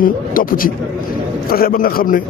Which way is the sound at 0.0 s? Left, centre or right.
Left.